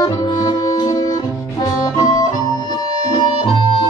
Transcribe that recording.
(no speech)